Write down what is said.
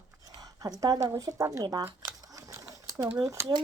간단하고 쉽답니다. 여기 뒤에.